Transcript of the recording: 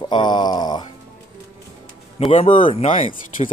November 9th,